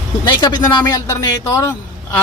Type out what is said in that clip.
Naikabit na namin yung alternator.